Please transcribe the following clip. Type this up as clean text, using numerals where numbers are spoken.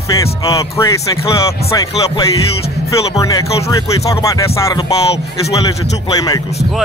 Defense, Craig St. Clair play huge. Philip Burnett. Coach, real quick, talk about that side of the ball as well as your two playmakers. Well,